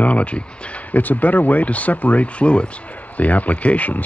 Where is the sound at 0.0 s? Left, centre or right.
Left.